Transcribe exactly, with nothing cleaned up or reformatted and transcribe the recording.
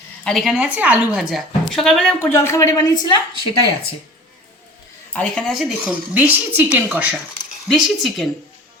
আর এখানে আছে আলু ভাজা, সকালবেলা জলখাবারে বানিয়েছিলাম সেটাই আছে। আর এখানে আছে দেখুন দেশি চিকেন কষা, দেশি চিকেন।